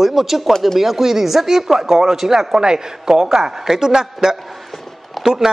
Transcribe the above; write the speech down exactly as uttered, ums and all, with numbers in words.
Với một chiếc quạt điện bình ắc quy thì rất ít loại có, đó chính là con này có cả cái tút năng. Đấy, tút năng.